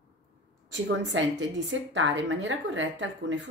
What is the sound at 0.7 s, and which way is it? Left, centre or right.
A woman's voice, right.